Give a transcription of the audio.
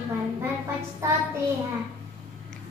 जीवन भर पछताते हैं।